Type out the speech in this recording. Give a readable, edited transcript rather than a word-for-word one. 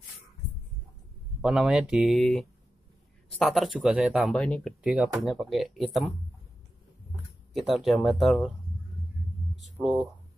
Apa namanya, di starter juga saya tambah ini gede kabelnya pakai hitam, sekitar diameter 10.